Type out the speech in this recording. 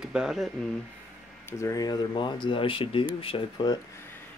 About it, and is there any other mods that I should do? Should I put